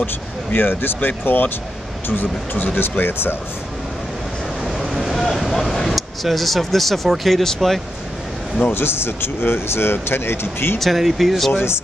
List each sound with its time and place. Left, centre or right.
0.0 s speech: left
2.5 s speech: left
4.9 s vehicle: centre
5.2 s speech: centre
8.7 s speech: left
10.8 s speech: centre